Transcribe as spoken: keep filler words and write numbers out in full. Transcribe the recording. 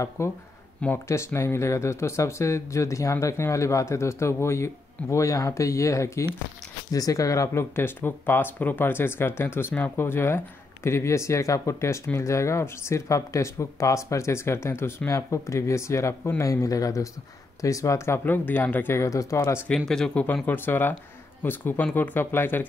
आपको mock test नहीं मिलेगा दोस्तों। सबसे जो ध्यान रखने वाली बात है दोस्तों वो वो यहाँ पे ये है कि जैसे कि अगर आप लोग Testbook pass pro purchase करते हैं तो उसमें आपको जो है प्रीवियस ईयर का आपको टेस्ट मिल जाएगा, और सिर्फ आप टेस्टबुक पास परचेज करते हैं तो उसमें आपको प्रीवियस ईयर आपको नहीं मिलेगा दोस्तों। तो इस बात का आप लोग ध्यान रखिएगा दोस्तों। और स्क्रीन पे जो कूपन कोड हो रहा है उस कूपन कोड को अप्लाई करके।